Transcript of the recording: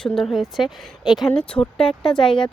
সুন্দর হয়েছে। এখানে ছোট্ট একটা জায়গা।